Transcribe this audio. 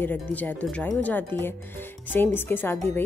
रख दी जाए तो ड्राई हो जाती है। सेम इसके साथ भी वही।